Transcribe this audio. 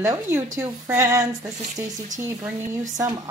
Hello YouTube friends, this is Stacy T bringing you some